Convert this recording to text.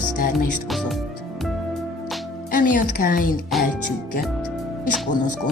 Termést hozott. Emiatt Káin elcsüggett, és gonosz.